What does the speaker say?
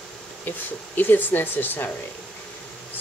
If it's necessary.